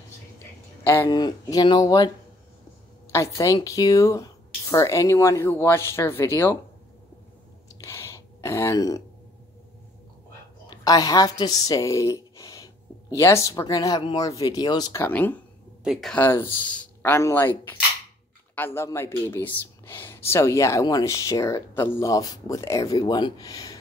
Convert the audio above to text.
And you know what? I thank you for anyone who watched our video. And I have to say, yes, we're going to have more videos coming because I'm like, I love my babies. So yeah, I want to share the love with everyone.